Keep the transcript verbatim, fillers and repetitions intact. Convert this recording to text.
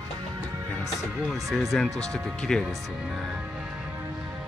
いや、すごい整然としてて綺麗ですよね。